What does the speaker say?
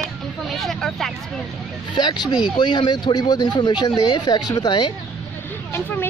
Information और facts भी मिलेंगे। फैक्ट्स भी, कोई हमें थोड़ी बहुत इन्फॉर्मेशन दें, फैक्ट्स बताएं। इंफॉर्मेशन।